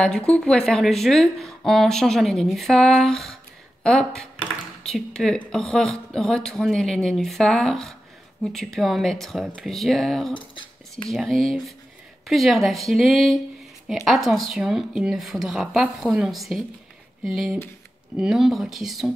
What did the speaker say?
Du coup, vous pouvez faire le jeu en changeant les nénuphars. Hop, tu peux retourner les nénuphars ou tu peux en mettre plusieurs, si j'y arrive, plusieurs d'affilée. Et attention, il ne faudra pas prononcer les nombres qui sont